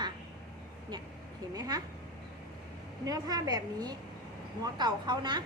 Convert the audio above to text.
เนี่ยเห็นไหมคะ เนื้อผ้าแบบนี้ หัวเก่าเขานะ